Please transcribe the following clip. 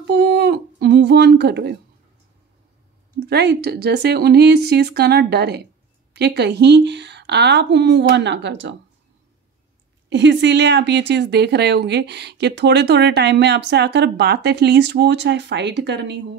Move on कर रहे हो, राइट? जैसे उन्हें इस चीज़ का ना डर है कि कहीं आप मूव ऑन ना कर जाओ, इसीलिए आप ये चीज़ देख रहे होंगे कि थोड़े थोड़े टाइम में आपसे आकर बात एटलीस्ट वो चाहे फाइट करनी हो।